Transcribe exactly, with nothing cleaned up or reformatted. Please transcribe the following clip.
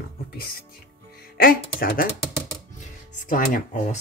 Opisati. E, sada sklanjam ovo.